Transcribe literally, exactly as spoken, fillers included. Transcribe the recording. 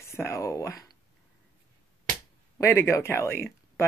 So, way to go, Kelly.